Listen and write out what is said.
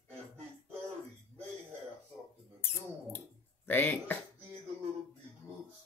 And Big 30 may have something to do with it. They ain't. Let's dig a little deeper.